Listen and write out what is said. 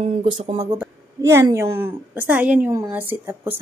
Gusto ko magbaba. Yan yung, basta yan yung mga setup ko sa